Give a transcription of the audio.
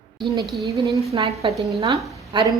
இன்றைக்கி evening snack பார்த்திங்கன்னா.